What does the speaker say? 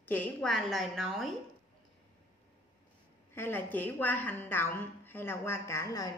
Chỉ qua lời nói, hay là chỉ qua hành động, hay là qua cả lời.